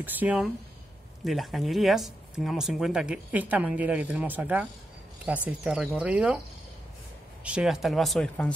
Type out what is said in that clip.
Sección de las cañerías. Tengamos en cuenta que esta manguera que tenemos acá, que hace este recorrido, llega hasta el vaso de expansión.